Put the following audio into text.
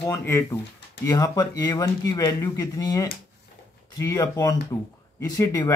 A2। यहाँ पर a1 की वैल्यू कितनी है 3/2, इसे डिवाइड।